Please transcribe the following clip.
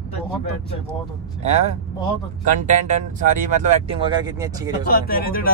बहुत अच्छे, बहुत अच्छे हैं, बहुत अच्छे। कंटेंट एंड सारी मतलब एक्टिंग वगैरह कितनी अच्छी करी उसने।